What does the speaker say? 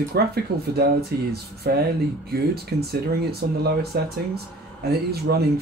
The graphical fidelity is fairly good considering it's on the lowest settings, and it is running